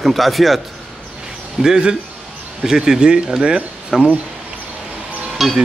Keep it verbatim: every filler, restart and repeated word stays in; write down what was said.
نتاع فيات diesel G T D، هذايا سموه.